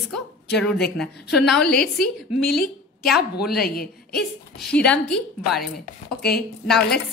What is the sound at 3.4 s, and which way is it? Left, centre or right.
Speech, left.